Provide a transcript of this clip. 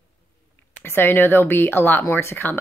So I know there'll be a lot more to come.